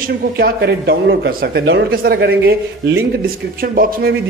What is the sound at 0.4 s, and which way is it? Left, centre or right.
A man's voice, right.